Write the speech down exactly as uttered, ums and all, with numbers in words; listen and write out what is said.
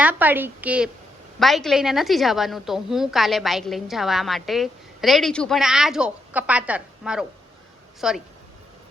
ના પાડી કે બાઇક લઈને નથી જવાનું, તો હું કાલે બાઇક લઈને જવા માટે રેડી છું. પણ આ જો કપાતર મારો, સોરી.